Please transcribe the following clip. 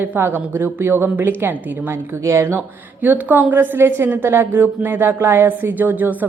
വിഭാഗം ഗ്രൂപ്പ് യോഗം വിളിക്കാൻ തീരുമാനിക്കുകയായിരുന്നു. യൂത്ത് കോൺഗ്രസിലെ ചെന്നിത്തല ഗ്രൂപ്പ് നേതാക്കളായ സിജോ ജോസഫ്.